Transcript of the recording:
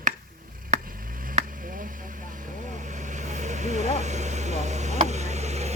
อยู่แล้ว